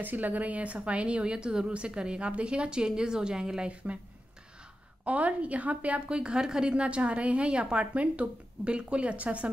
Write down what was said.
ऐसी लग रही है, सफाई नहीं हुई है, तो ज़रूर से करिएगा। आप देखिएगा चेंजेस हो जाएंगे लाइफ में। और यहाँ पे आप कोई घर खरीदना चाह रहे हैं या अपार्टमेंट, तो बिल्कुल ही अच्छा समय।